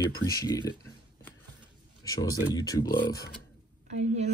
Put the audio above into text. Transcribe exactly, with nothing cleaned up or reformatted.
Appreciate it. Show us that YouTube love. I